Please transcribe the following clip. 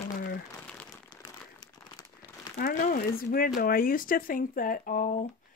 Or, I don't know, it's weird though. I used to think that all